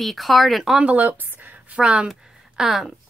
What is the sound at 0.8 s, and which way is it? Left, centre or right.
A woman's voice, right.